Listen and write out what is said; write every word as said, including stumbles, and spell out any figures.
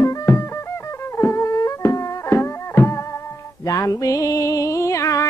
Giàn bi ai.